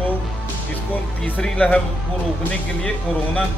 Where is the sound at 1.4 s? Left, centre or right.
Centre.